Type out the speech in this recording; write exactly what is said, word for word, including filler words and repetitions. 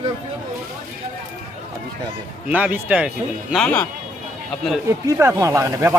না, বিশ টাকা কিছু না, না না আপনার এই পিপা তোমার লাগে না ব্যাপার।